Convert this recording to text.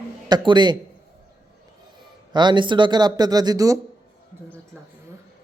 टक्कुरे. हा, नुसतं डोक्यावर आपटत राहते तू. जोरात लागलं.